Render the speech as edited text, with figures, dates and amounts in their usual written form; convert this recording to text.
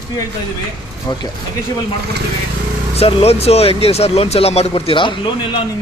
ಹೇಳ್ತಾ ಇದೀವಿ. Okay. Negotiable ಮಾಡ್ಕೊಡ್ತೀವಿ. ಸರ್, ಲೋನ್ಸು ಹೆಂಗೆ ಸರ್? ಲೋನ್ಸ್ ಎಲ್ಲ ಮಾಡಿಕೊಡ್ತೀರಾ? ಲೋನ್ ಎಲ್ಲ.